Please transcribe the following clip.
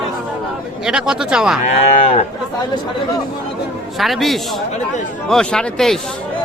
এটা কত চাওয়া? 20.5। ও 23.5।